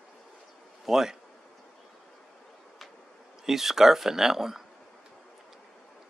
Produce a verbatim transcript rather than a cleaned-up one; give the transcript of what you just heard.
Boy, he's scarfing that one.